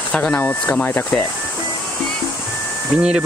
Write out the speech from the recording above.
魚を捕まえたくてビニール。